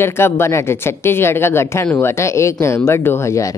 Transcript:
कब बना था? छत्तीसगढ़ का गठन हुआ था 1 नवंबर 2000।